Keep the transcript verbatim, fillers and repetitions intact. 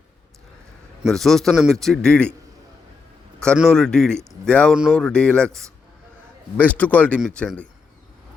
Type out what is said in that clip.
మీరు చూస్తున్న మిర్చి DD, Kurnool DD, Devanur deluxe, best quality మిర్చి అండి.